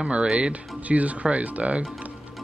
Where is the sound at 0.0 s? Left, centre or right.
Right.